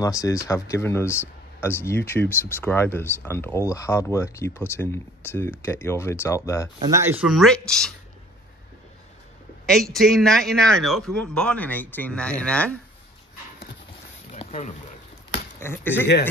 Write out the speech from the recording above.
Lasses have given us as YouTube subscribers and all the hard work you put in to get your vids out there. And that is from Rich. 1899. I hope you weren't born in 1899. Is it? Yeah.